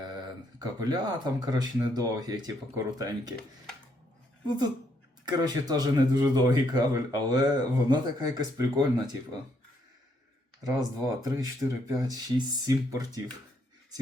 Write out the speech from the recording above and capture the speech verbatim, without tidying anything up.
Кабеля там, коротше, недовгі, типу, коротенькі. Ну тут, коротше, теж не дуже довгий кабель, але вона така якась прикольна, типу. Раз, два, три, чотири, п'ять, шість, сім портів.